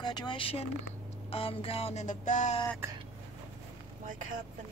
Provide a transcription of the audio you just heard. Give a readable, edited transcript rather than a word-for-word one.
Graduation gown in the back, my cap in.